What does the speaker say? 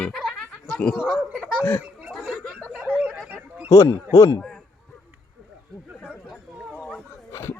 หุ่น หุ่น